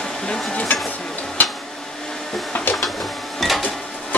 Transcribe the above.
Плюс 10 сил.